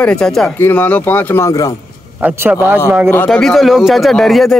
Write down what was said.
अरे चाचा यकीन मानो 5 मांग रहा हूँ। अच्छा 5 मांग रहे हो, तभी तो लोग चाचा डर जाते हैं।